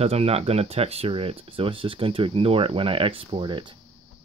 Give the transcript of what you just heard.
Because I'm not going to texture it, so it's just going to ignore it when I export it.